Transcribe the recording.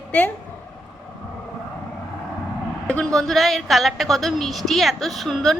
দেখুন বন্ধুরা, এর কালারটা কত মিষ্টি, এত সুন্দর।